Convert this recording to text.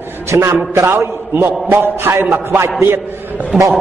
ឆ្នាំក្រោយមកបោះថែមមួយខ្វាច់ទៀត បោះ។